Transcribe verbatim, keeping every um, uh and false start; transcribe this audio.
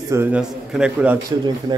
To just connect with our children, connect.